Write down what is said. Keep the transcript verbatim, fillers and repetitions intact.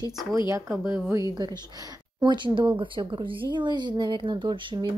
Свой якобы выигрыш. Очень долго все грузилось, наверное, дольше минуты.